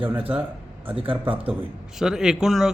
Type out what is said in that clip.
बजावण्याचा अधिकार प्राप्त होईल. सर, एकूण.